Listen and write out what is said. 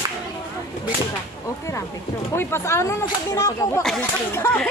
Dili ba? Okay ra ang picture. Uy, pasano na sabi na ako? Baka.